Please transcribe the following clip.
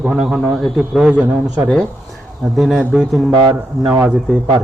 ঘন ঘন এটি প্রয়োজন অনুসারে দিনে 2-3 বার নেওয়া যেতে পারে।